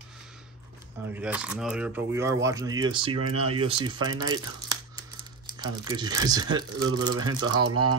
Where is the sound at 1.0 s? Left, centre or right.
Centre.